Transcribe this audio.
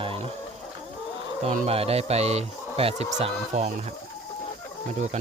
นะ ตอนบ่ายได้ไป 83 ฟองนะครับ มาดูกัน